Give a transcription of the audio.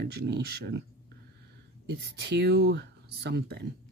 Imagination. It's too something.